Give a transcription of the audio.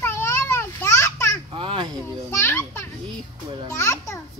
Ay, Dios mío. Hijo de la...